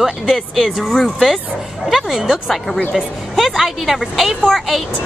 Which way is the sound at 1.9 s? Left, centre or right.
Centre.